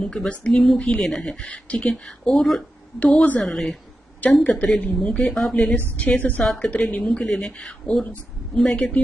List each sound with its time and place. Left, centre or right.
0.0 s speech: centre
2.0 s speech: centre
3.0 s speech: left
3.4 s speech: centre
4.4 s speech: left
5.2 s speech: centre
5.9 s speech: left
7.2 s speech: centre